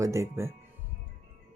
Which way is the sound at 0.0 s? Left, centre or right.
Centre.